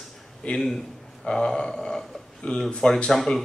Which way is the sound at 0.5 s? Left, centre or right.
Left.